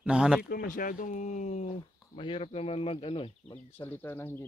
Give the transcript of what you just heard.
Nahanap. Hindi ko masyadong mahirap naman magsalita na hindi.